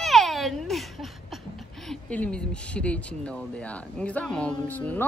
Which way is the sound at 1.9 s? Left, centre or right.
Centre.